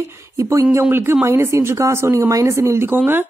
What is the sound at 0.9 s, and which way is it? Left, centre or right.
Speech, right.